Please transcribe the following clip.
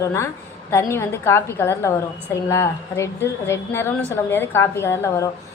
வரும்னா தண்ணி வந்து காப்பி கலரில் வரும். சரிங்களா? ரெட் நிறம்னு சொல்ல முடியாது, காப்பி கலரில் வரும்.